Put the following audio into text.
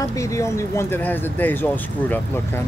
I'll be the only one that has the days all screwed up. Look,